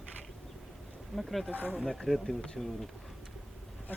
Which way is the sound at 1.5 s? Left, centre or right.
Right.